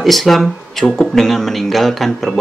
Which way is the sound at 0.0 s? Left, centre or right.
Centre.